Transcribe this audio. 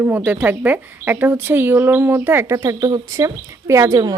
মধ্যে থাকবে, একটা হচ্ছে ইয়েলোর মধ্যে, একটা থাকবে হচ্ছে পেঁয়াজের মধ্যে।